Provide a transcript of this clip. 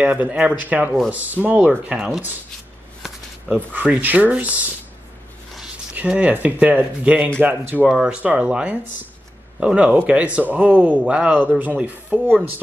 Have an average count or a smaller count of creatures. Okay, I think that gang got into our Star Alliance. Oh no, okay, so, oh wow, there was only 4 in Star